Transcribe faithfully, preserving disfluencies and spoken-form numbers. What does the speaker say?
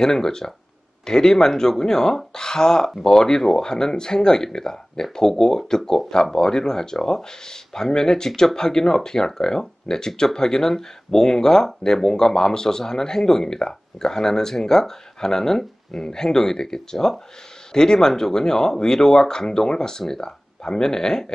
되는 거죠. 대리만족은요, 다 머리로 하는 생각입니다. 네, 보고 듣고 다 머리로 하죠. 반면에 직접 하기는 어떻게 할까요? 네, 직접 하기는 뭔가 내 뭔가 마음 써서 하는 행동입니다. 그러니까 하나는 생각, 하나는 음, 행동이 되겠죠. 대리만족은요, 위로와 감동을 받습니다. 반면에